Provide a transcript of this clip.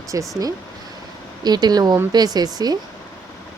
వచ్చేసినాయి. వీటిని వంపేసేసి.